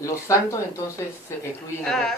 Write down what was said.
Los santos entonces se excluyen.